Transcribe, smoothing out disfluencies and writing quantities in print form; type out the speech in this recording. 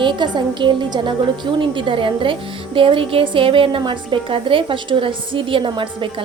ಅನೇಕ ಸಂಖ್ಯೆಯಲ್ಲಿ ಜನಗಳು ಕ್ಯೂ ನಿಂತಿದ್ದಾರೆ. ಅಂದರೆ ದೇವರಿಗೆ ಸೇವೆಯನ್ನು ಮಾಡಿಸ್ಬೇಕಾದ್ರೆ ಫಸ್ಟು ರಸೀದಿಯನ್ನು ಮಾಡಿಸ್ಬೇಕಲ್ಲ.